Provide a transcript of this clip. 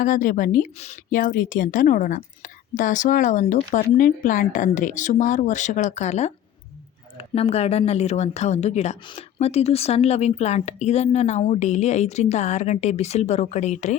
ಹಾಗಾದರೆ ಬನ್ನಿ, ಯಾವ ರೀತಿ ಅಂತ ನೋಡೋಣ. ದಾಸವಾಳ ಒಂದು ಪರ್ಮನೆಂಟ್ ಪ್ಲಾಂಟ್, ಅಂದರೆ ಸುಮಾರು ವರ್ಷಗಳ ಕಾಲ ನಮ್ಮ ಗಾರ್ಡನ್ನಲ್ಲಿರುವಂಥ ಒಂದು ಗಿಡ. ಮತ್ತು ಇದು ಸನ್ ಲವಿಂಗ್ ಪ್ಲಾಂಟ್. ಇದನ್ನು ನಾವು ಡೈಲಿ 5ರಿಂದ 6 ಗಂಟೆ ಬಿಸಿಲು ಬರೋ ಕಡೆ ಇಟ್ಟರೆ.